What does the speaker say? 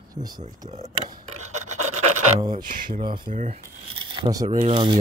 Just like that. All that shit off there. Press it right around the